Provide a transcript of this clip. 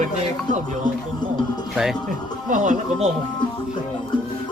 ใหญ่ข้าวเดียวก็เมา ใส่ มาหอดแล้วก็เมา